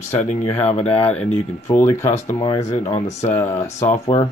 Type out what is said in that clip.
setting you have it at, and you can fully customize it on the software.